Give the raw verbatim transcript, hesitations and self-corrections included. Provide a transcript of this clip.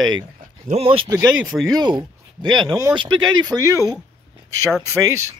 No more spaghetti for you. Yeah, no more spaghetti for you, shark face.